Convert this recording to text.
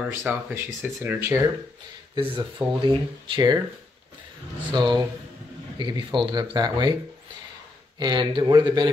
Herself as she sits in her chair. This is a folding chair, so it can be folded up that way. And one of the benefits